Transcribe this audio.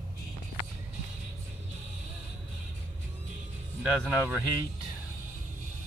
It doesn't overheat.